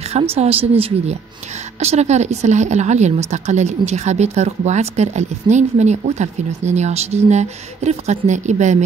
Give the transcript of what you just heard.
25 جويلية. أشرف رئيس الهيئة العليا المستقلة للانتخابات فاروق بوعسكر الاثنين 8 أوت 2022 رفقة نائبة.